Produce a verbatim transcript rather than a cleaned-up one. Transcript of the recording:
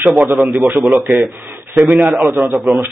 পর্যটন দিবস উপলক্ষে সেমিনার আলোচনা চক্র অনুষ্ঠিত।